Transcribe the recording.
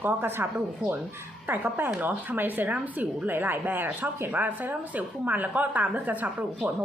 ก็กระชับรูขุมขน แต่ก็แปลกเนาะทำไมเซรั่มสิวหลาย ๆ แบรนด์อะชอบเขียนว่าเซรั่มสิวคุมมันแล้วก็ตามด้วยกระชับรูขุมขน